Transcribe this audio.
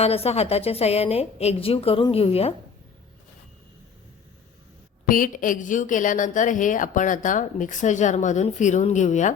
छान असं हाताच्या साहाय्याने एकजीव करून घेऊया. पीठ एकजीव केल्यानंतर हे आपण आता मिक्सर जारमधून फिरवून घेऊया.